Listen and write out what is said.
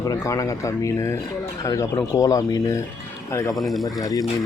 அப்புறம் காணாங்கத்தா மீன், அதுக்கப்புறம் கோலா மீன், அதுக்கப்புறம் இந்த மாதிரி நிறைய மீன்.